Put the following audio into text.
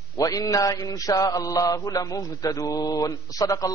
وإنا إن شاء الله لمهتدون. صدق.